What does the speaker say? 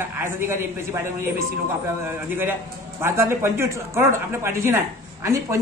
IAS अधिकारी, MPSC, बाहेर MSc लोक आपल्या अधिकारी आहे. भारतातले 25 करोड आपल्या पाठीशी नाही आणि.